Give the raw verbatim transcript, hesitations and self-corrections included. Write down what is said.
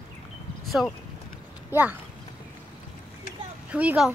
So, yeah. Here we go.